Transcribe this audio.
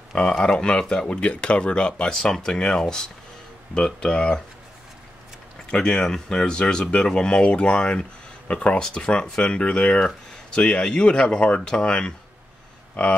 I don't know if that would get covered up by something else, but again, there's a bit of a mold line across the front fender there. So yeah, you would have a hard time.